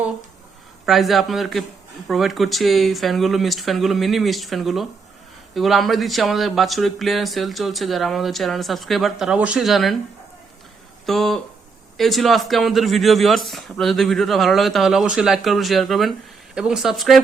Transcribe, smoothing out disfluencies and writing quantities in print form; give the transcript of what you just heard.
প্রাইসে আপনাদেরকে প্রোভাইড করছি এই ফ্যানগুলো, মিস্ট ফ্যানগুলো, মিনি মিস্ট ফ্যানগুলো। এগুলো আমরা দিচ্ছি, আমাদের বাৎসরিক ক্লিয়ারেন্স সেল চলছে। যারা আমাদের চ্যানেলের সাবস্ক্রাইবার তারা অবশ্যই জানেন। তো এই ছিল আজকে আমাদের ভিডিও ভিউয়ার্স। আপনার যদি ভিডিওটা ভালো লাগে তাহলে অবশ্যই লাইক করবেন, শেয়ার করবেন এবং সাবস্ক্রাইব।